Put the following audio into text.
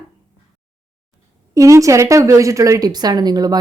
ഇനി ചിരട്ട ഉപയോഗിച്ചിട്ടുള്ളൊരു ടിപ്സാണ് നിങ്ങളുമായി.